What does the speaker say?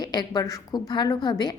একবার খুব ভালোভাবে।